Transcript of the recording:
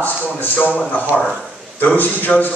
Obstacle in the soul and the heart. Those who judge.